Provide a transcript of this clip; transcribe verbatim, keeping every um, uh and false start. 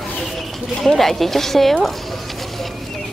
Cứ đợi chị chút xíu.